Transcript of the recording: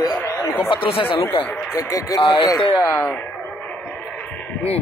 Mi compa Truza de San Lucas. ¿Qué?